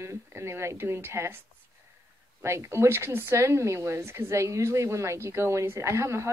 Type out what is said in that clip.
And they were like doing tests, like, which concerned me was because like usually when like you go and you say I have my heart.